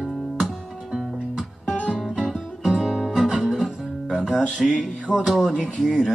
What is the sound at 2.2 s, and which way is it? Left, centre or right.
Guitar, centre.